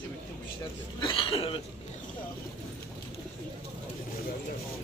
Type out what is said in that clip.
Evet.